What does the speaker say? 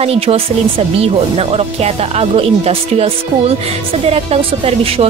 Ni Jocelyn Sabihon ng Oroquieta Agro-Industrial School sa direktang supervisyon.